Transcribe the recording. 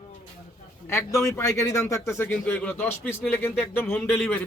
একদমই পাইকারি দাম থাকতেছে কিন্তু এগুলো। 10 পিস নিলে কিন্তু একদম হোম ডেলিভারি।